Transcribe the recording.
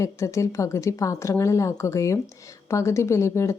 രക്തത്തിൽ പകുതി പാത്രങ്ങളിലാക്കുകയും പകുതി ബലിപീഠ.